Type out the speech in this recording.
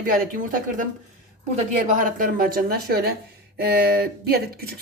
Bir adet yumurta kırdım. Burada diğer baharatlarım var canlar. Şöyle bir adet küçük.